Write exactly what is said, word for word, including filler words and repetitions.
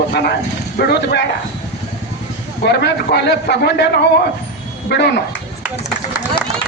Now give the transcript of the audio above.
ತನ ಬಿಡೋದು ಬೇಡ. ಗೌರ್ಮೆಂಟ್ ಕಾಲೇಜ್ ತಗೊಂಡೆ ನಾವು ಬಿಡೋಣ.